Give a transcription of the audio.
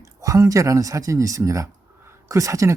황제라는 사진이 있습니다. 그 사진의